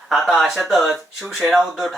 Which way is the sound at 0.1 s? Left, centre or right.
Centre.